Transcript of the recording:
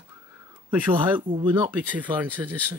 which I hope will not be too far into the distance.